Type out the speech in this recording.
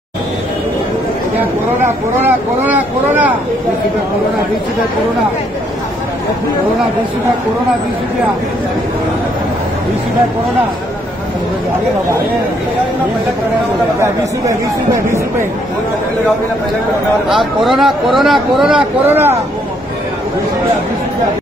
Corona, corona, corona, corona. 20 रुपया corona, 20 रुपया corona, corona, 20 रुपया कोरोना, 20 रुपया, 20 रुपया कोरोना। अरे बाबा, 20 रुपये, 20 रुपये, 20 रुपये। हाँ, corona, corona, corona, corona. 20 रुपया, 20 रुपया।